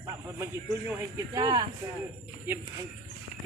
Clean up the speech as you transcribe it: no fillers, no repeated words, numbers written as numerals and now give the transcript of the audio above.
มันกี่ตู้ยูให้กิน จ้า เยี่ยมให้